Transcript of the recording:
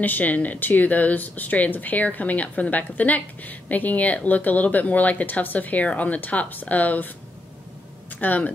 To those strands of hair coming up from the back of the neck, making it look a little bit more like the tufts of hair on the tops of